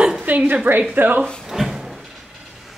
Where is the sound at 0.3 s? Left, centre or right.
Right.